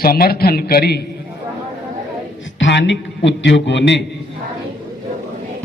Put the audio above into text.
સમર્થન કરી સ્થાનિક ઉદ્યોગોને.